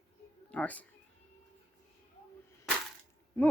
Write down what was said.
Ось. Ну,